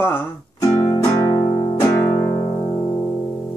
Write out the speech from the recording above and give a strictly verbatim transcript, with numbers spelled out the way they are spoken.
Fa.